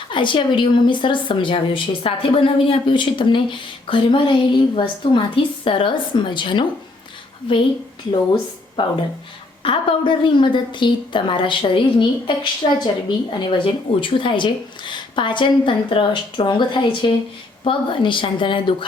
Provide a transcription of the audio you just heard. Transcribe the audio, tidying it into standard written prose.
આજે આ વિડીયોમાં મેં સરસ સમજાવ્યો છે, સાથે બનાવીને આપ્યો છે તમને ઘરમાં રહેલી વસ્તુમાંથી સરસ મજાનો weight loss powder. આ પાવડરની મદદથી તમારા શરીરની એક્સ્ટ્રા ચરબી અને વજન ઓછું થાય છે, પાચન તંત્ર સ્ટ્રોંગ થાય છે, પગ અને સાંધાના દુખાવા.